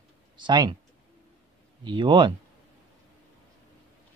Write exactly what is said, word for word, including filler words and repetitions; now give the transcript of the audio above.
Sign. Yun.